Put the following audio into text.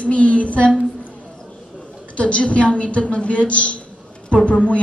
Fëmijë i them, këto gjithë janë mi 18 vjeç, por për mu.